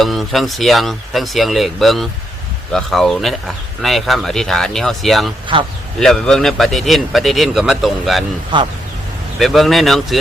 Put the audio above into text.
งทั้งเสียงเลขเบิง ก็เข้าในคำอธิษฐานที่เฮาเสียง ครับ แล้วไปเบิ่งในปฏิทิน ปฏิทินก็มาตรงกัน ครับ ไปเบิ่งในหนังสือ